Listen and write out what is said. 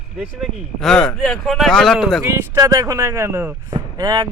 দেশি নাকি? হ্যাঁ। দেখো না কেন, কালারটা দেখো। পিসটা দেখো না কেন, এক।